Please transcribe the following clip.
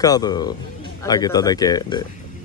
カードあげただけで。